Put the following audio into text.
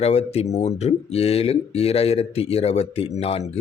23/7/2024.